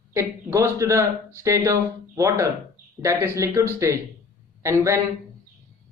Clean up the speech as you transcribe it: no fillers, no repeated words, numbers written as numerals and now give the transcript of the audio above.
It goes to the state of water, that is liquid stage, and when